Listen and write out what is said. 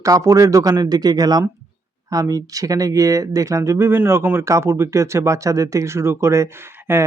কাপড়ের দোকানের দিকে গেলাম। আমি সেখানে গিয়ে দেখলাম যে বিভিন্ন রকমের কাপড় বিক্রি হচ্ছে, বাচ্চাদের থেকে শুরু করে।